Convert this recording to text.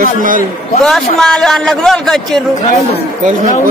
గోస్మాలు అందులోకి తోలుకొచ్చిర్రు.